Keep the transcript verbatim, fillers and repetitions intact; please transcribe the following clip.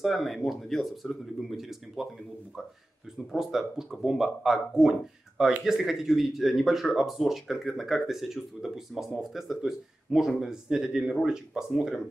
И можно делать с абсолютно любыми материнскими платами ноутбука. То есть, ну просто пушка-бомба, огонь. Если хотите увидеть небольшой обзорчик конкретно, как это себя чувствует, допустим, основа в тестах, то есть можем снять отдельный роличек, посмотрим.